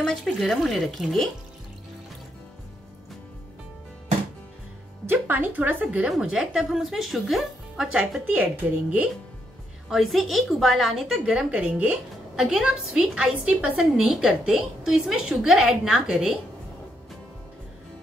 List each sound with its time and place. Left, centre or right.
0.0 s a woman's voice: centre
5.0 s speech: right
5.9 s a woman's voice: centre
9.8 s a woman's voice: centre
12.4 s a woman's voice: centre